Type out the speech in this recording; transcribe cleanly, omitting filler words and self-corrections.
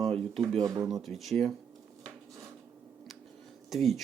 Ютубі або на Твічі. Twitch.